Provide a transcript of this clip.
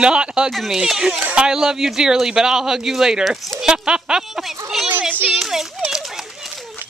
Not hug me. I love you dearly, but I'll hug you later. Penguin, penguin, penguin, penguin.